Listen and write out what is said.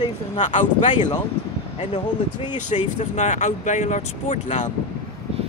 Naar Oud-Beijerland en de 172 naar Oud-Beijerland Sportlaan.